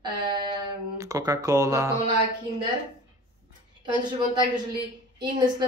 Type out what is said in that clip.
Coca-Cola. Coca-Cola, Kinder. I oni też robią tak, że jeżeli inny sklep